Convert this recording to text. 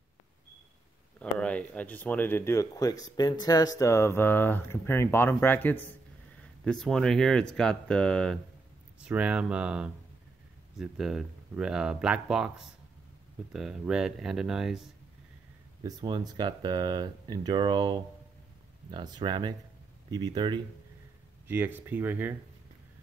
All right, I just wanted to do a quick spin test of comparing bottom brackets. This one right here, it's got the SRAM, is it the black box with the red anodized. This one's got the Enduro ceramic BB30 GXP right here.